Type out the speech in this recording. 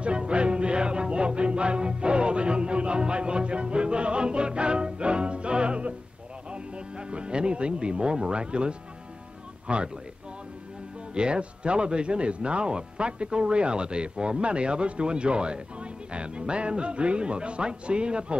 When the air was warping wild, for the union of my lordship with a humble captain's child. Could anything be more miraculous? Hardly. Yes, television is now a practical reality for many of us to enjoy, and man's dream of sightseeing at home.